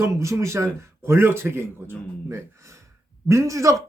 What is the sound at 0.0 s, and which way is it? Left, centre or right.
Speech, right.